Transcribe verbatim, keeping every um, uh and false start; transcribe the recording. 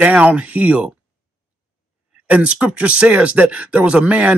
Downhill. And scripture says that there was a man.